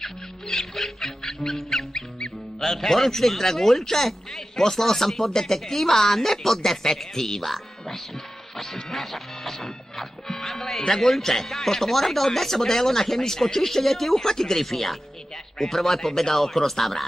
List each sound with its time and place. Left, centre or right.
0.0 s music: centre
2.6 s a man's voice: centre
8.5 s music: centre
10.8 s a man's voice: centre
14.2 s a man's voice: centre